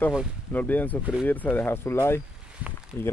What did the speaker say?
No olviden suscribirse, dejar su like. Y